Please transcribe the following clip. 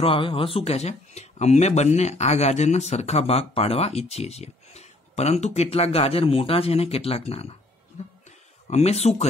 આવે. હવે શું કહે છે? અમે બંને આ ગાજરના સરખા ભાગ પાડવા ઈચ્છીએ છીએ, પરંતુ કેટલાક ગાજર મોટા છે અને કેટલાક નાના. અમે શું કરીએ?